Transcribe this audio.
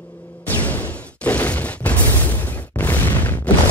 (no speech)